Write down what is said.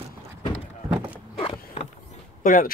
Looking at the